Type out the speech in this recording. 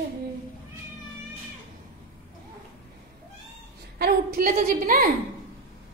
ଆରେ ଉଠିଲେ ତ ଯିବି ନା।